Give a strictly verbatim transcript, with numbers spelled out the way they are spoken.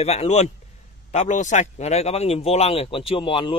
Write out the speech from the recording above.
Vạn luôn. Táp lô sạch. Và đây các bác nhìn vô lăng này còn chưa mòn luôn.